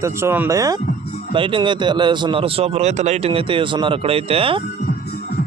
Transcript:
చూడండి, లైటింగ్ అయితే ఎలా వేస్తున్నారు, సూపర్ అయితే లైటింగ్ అయితే వేస్తున్నారు ఇక్కడైతే.